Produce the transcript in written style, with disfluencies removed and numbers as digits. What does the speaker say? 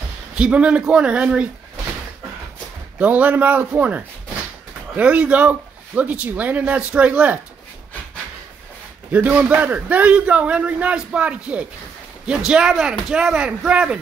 Keep him in the corner, Henry. Don't let him out of the corner. There you go. Look at you, landing that straight left. You're doing better. There you go, Henry. Nice body kick. Get jab at him, jab at him, grab him.